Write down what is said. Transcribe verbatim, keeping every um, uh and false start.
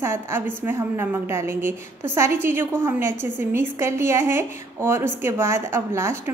साथ अब इसमें हम नमक डालेंगे। तो सारी चीज़ों को हमने अच्छे से मिक्स कर लिया है और उसके बाद अब लास्ट।